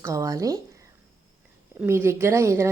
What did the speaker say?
కావాలి. మీ దగ్గర ఏదైనా.